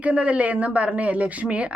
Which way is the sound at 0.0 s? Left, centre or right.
Right.